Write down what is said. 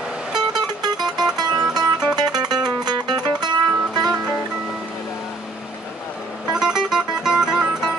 (no speech)